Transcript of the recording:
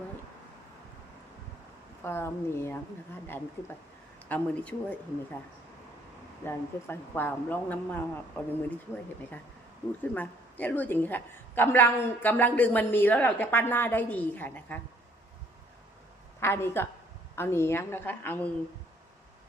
ความเหนียงนะคะ ดันขึ้นไปเอามือที่ช่วยเห็นไหมคะ ดันขึ้นไปความร่องน้ำมาเอาในมือที่ช่วยเห็นไหมคะรูดขึ้นมาเนี่ยรูดอย่างนี้ค่ะกำลังดึงมันมีแล้วเราจะปั้นหน้าได้ดีค่ะนะคะ ท่านี้ก็เอาเหนียงนะคะ เอามือ